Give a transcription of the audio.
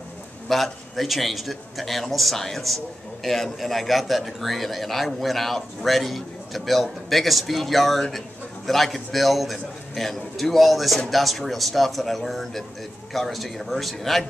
But they changed it to animal science, and I got that degree, and I went out ready to build the biggest feed yard that I could build and do all this industrial stuff that I learned at Colorado State University. And I